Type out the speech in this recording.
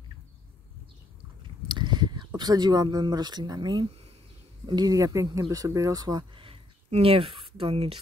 Obsadziłabym roślinami. Lilia pięknie by sobie rosła nie w doniczce.